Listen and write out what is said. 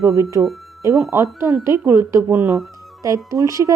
পবিত্র এবং অত্যন্তই গুরুত্বপূর্ণ। তাই তুলসী।